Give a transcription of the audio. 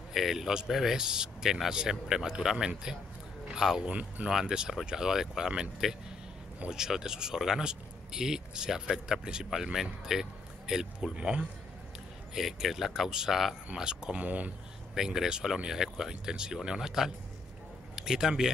Los bebés que nacen prematuramente aún no han desarrollado adecuadamente muchos de sus órganos y se afecta principalmente el pulmón, que es la causa más común de ingreso a la unidad de cuidado intensivo neonatal, y también.